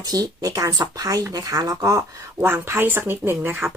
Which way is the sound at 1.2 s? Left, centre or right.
Right.